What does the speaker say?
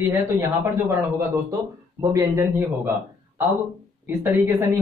है, तो यहाँ पर जो वर्ण होगा दोस्तों वो व्यंजन ही होगा। अब इस तरीके से नहीं।